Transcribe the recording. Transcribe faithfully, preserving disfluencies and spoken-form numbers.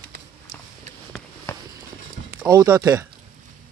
어우, 따뜻해.